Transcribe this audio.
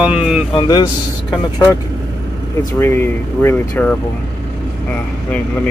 On this kind of truck, it's really, really terrible. Let me